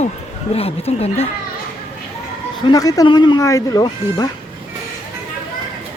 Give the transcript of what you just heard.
Grabe itong ganda. So nakita naman yung mga idol, oh, di ba?